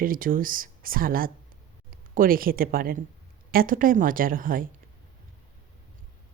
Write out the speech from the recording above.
Juice, সালাদ করে খেতে পারেন, এতটাই মজার হয়।